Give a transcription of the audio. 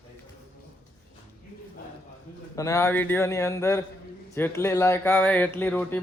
અને આ વિડીયોની અંદર જેટલી લાઈક આવે એટલી રોટી.